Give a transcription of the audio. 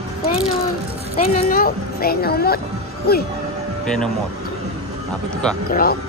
Venomot. Wih. Venomot. Apa itu, Kak?